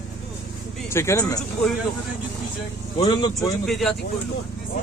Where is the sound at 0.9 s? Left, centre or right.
Centre.